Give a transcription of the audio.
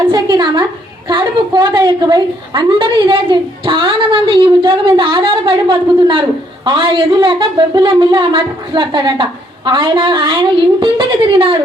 ఎక్కినామా కడుపు కోత ఎక్కువై అందరూ ఇదే చాలా మంది ఈ ఉద్యోగం మీద ఆధారపడి బతుకుతున్నారు. ఆ ఎది లేక బొబ్బిలి మిల్లి ఆ మాట మాట్లాడతాడట. ఆయన ఇంటింటికి తిరిగినాడు.